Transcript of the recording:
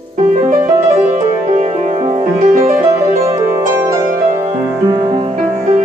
(no speech)